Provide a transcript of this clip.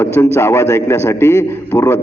बच्चनचा आवाज ऐकण्यासाठी पूर्ण.